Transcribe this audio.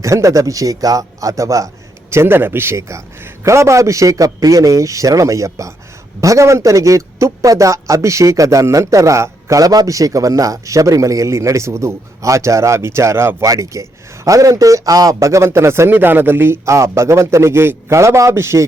ಗಂಧದ ಅಭಿಷೇಕ ಅಥವಾ ಚಂದನಾಭಿಷೇಕ. ಕಳಭಾಭಿಷೇಕ ಪ್ರಿಯನೇ ಶರಣಮಯ್ಯಪ್ಪ. ಭಗವಂತನಿಗೆ ತುಪ್ಪದ ಅಭಿಷೇಕದ ನಂತರ ಕಳಭಾಭಿಷೇಕವನ್ನು ಶಬರಿಮಲೆಯಲ್ಲಿ ನಡೆಸುವುದು ಆಚಾರ ವಿಚಾರ ವಾಡಿಕೆ. ಅದರಂತೆ ಆ ಭಗವಂತನ ಸನ್ನಿಧಾನದಲ್ಲಿ ಆ ಭಗವಂತನಿಗೆ ಕಳಭಾಭಿಷೇಕ.